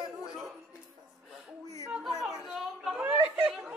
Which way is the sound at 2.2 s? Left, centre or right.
Centre.